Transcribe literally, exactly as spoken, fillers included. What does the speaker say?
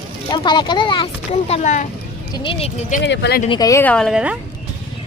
మేము పలకలు రాసుకుంటామా? చిన్ని, నీకు నిజంగా చెప్పాలంటే నీకు అయ్యే కావాలి కదా.